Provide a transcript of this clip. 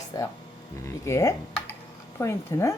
있어요. 이게 포인트는.